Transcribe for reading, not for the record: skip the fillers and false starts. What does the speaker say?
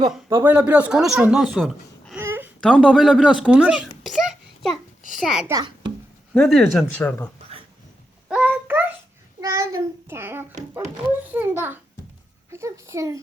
Babayla biraz konuş ondan sonra. Tamam, babayla biraz konuş. Pise ya dışarıda. Ne diyeceksin dışarıdan? Bak, lazım sana. Bu da. Sıksın.